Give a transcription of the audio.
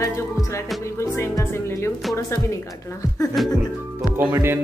जो पूछ रहा है बिल्कुल सेम का सेम ले लियो, थोड़ा सा भी नहीं काटना। बिल्कुल। तो कॉमेडियन।